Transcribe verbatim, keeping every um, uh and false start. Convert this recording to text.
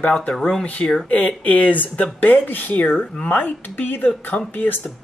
About the room here, it is the bed here might be the comfiest.